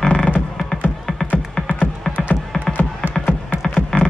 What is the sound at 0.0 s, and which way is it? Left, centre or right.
Music, left.